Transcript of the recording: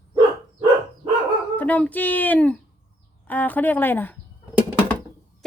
ขนมจีน เขาเรียกอะไรนะ